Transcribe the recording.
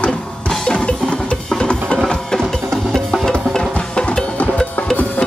(no speech)